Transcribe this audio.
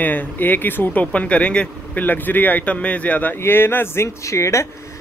एक ही suit open करेंगे, फिर लग्जरी आइटम में ज़्यादा। ये ना जिंक शेड है।